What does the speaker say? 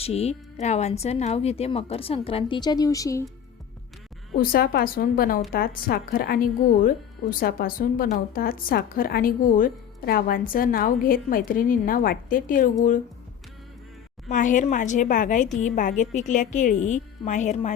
रावांचं नाव घेते मकर संक्रांतीच्या दिवशी. उसापासून बनवतात साखर आणि गूळ, उसापासून बनवतात साखर आणि गूळ, रावांचं नाव घेत मैत्रिणींना वाटते तिळगुळ. माहेर माझे बागायती, बागेत पिकल्या केळी, माहेर.